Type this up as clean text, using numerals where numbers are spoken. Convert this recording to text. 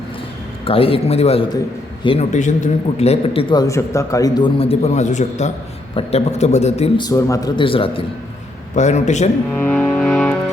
काळी एकमध्ये वाजवते. हे नोटेशन तुम्ही कुठल्याही पट्टीत वाजवू शकता, काळी दोनमध्ये पण वाजवू शकता. पट्ट्या फक्त बदलतील, स्वर मात्र तेच राहतील. पहिलं नोटेशन.